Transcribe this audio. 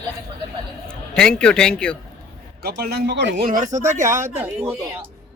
Thank you, thank you. Couple ડાન્સમાં કોણ? હું ને હર્ષ હતા કે આ હતા? તું હતો?